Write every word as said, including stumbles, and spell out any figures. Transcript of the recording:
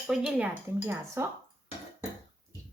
Поділяти м'ясо.